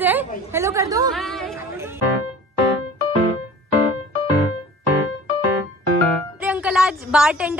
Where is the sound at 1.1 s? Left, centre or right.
Centre.